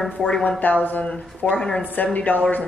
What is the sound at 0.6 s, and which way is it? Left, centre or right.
Speech, left.